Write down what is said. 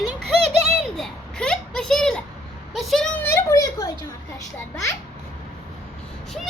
Kırdı emdi. Kır başarılı. Başaranları buraya koyacağım arkadaşlar ben. Şimdi